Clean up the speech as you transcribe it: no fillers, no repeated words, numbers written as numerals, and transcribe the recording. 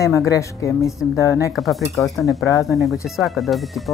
Nema greške, mislim da neka paprika ostane prazna, nego će svaka dobiti.